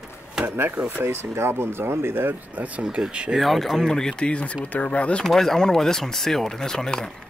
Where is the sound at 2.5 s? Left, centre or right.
Right.